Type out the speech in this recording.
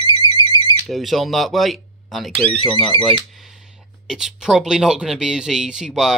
Goes on that way, and it goes on that way. It's probably not going to be as easy.